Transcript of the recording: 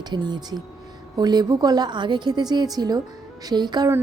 নিয়েছি। ও লেবু কলা আগে খেতে চেয়েছিল, সেই কারণে।